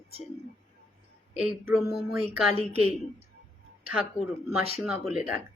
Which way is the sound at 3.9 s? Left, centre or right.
Centre.